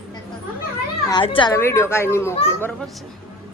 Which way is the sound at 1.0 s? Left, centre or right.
Centre.